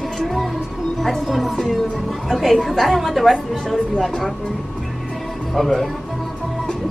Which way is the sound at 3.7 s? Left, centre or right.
Centre.